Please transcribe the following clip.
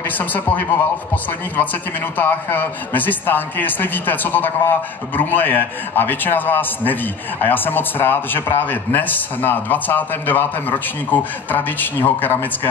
Když jsem se pohyboval v posledních 20 minutách mezi stánky, jestli víte, co to taková brumle je, a většina z vás neví. A já jsem moc rád, že právě dnes na 29. ročníku tradičního keramického